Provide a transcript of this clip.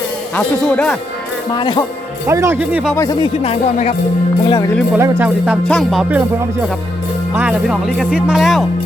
เอาสู้ๆเด้อมาแล้วครับพี่น้องคลิปนี้ฝากไว้สักนี้คลิปหน้าก่อนนะครับมึงแล้วก็อย่าลืมกดไลค์กดแชร์กดติดตามช่องบ่าวเป้ลำเพลิน Official ครับ มาแล้วพี่น้องลิขสิทธิ์มาแล้ว